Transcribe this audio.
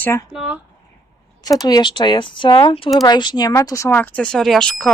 No. Co tu jeszcze jest, co? Tu chyba już nie ma, tu są akcesoria szkolne.